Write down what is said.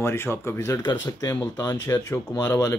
हमारी शॉप का विज़िट कर सकते हैं। मुल्तान शहर चौक कुमारा वाले।